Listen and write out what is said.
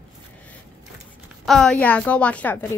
Yeah, go watch that video.